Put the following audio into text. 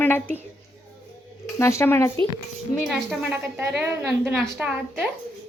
ಮಾಡತ್ತಿ? ನಾಷ್ಟ ಮಾಡತ್ತಿ? ಮಮ್ಮಿ ನಾಷ್ಟ ಮಾಡಾಕತ್ತಾರ. ನಂದು ನಾಷ್ಟ ಆತ.